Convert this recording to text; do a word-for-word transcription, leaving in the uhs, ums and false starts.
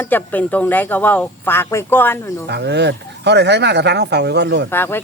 มันจะเป็นตรงใดก็เว้าฝากไว้ก่อนพุ่นหนู ฝากเอิ้นเขาได้ไทยมากกับทางเขาฝากไว้ก่อนโลด ฝากไว้